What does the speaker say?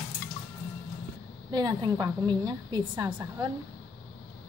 Đây là thành quả của mình nhé, vịt xào sả ớt.